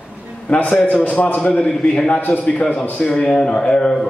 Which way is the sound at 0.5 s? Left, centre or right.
Left.